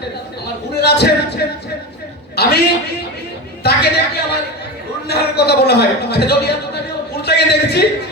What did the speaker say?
আমার বোনের আছেন, আমি তাকে দেখে আমার নুরনাহারের কথা মনে হয়। সে যদি বোনটাকে দেখছি।